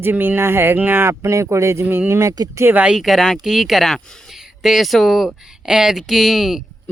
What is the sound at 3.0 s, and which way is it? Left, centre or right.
Speech, centre.